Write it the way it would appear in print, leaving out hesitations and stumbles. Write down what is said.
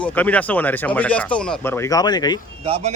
कमी जास्त होणार आहे 100 टक्का. कमी जास्त होणार. बरोबर. ही गाभण आहे काही? गाभण.